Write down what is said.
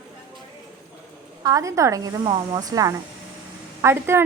ആദ്യം തുടങ്ങിയത് മോമോസിലാണ്. അടുത്ത്.